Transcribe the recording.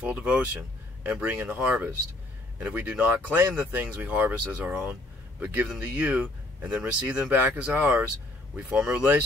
Full devotion and bring in the harvest. And if we do not claim the things we harvest as our own, but give them to you and then receive them back as ours, we form a